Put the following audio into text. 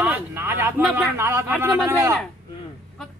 నాది ఆత్మాభిమానం, నాది ఆత్మాభిమానం.